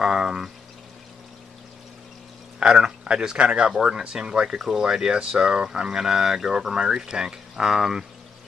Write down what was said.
I don't know, I just kind of got bored and it seemed like a cool idea, so I'm gonna go over my reef tank.